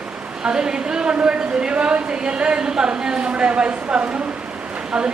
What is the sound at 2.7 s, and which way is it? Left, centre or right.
A woman's voice, right.